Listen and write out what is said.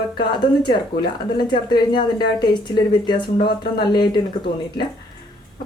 അതൊന്നും ചേർക്കൂല. അതെല്ലാം ചേർത്ത് കഴിഞ്ഞാൽ അതിന്റെ ആ ടേസ്റ്റിലൊരു വ്യത്യാസം ഉണ്ടാവും. അത്ര നല്ലതായിട്ട് എനിക്ക് തോന്നിയിട്ടില്ല.